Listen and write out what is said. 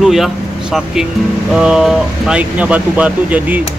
Ya, saking naiknya batu-batu jadi.